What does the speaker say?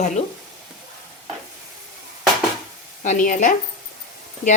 घालू आणि याला.